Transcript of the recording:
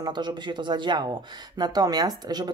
na to, żeby się to zadziało. Natomiast, żeby